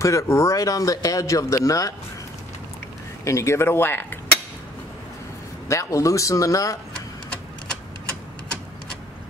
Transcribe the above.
Put it right on the edge of the nut and you give it a whack. That will loosen the nut.